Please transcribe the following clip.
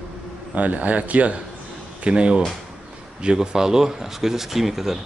Olha, aí aqui, ó, que nem o Diego falou, as coisas químicas, olha.